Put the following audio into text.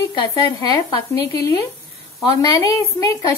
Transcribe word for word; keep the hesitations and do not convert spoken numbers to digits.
कसर है पकने के लिए। और मैंने इसमें।